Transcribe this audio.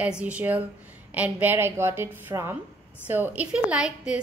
As usual, and where I got it from. So if you like this